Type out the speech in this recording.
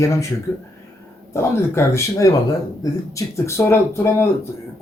Yemem çünkü. Tamam dedik kardeşim, eyvallah dedik, çıktık. Sonra Turan'a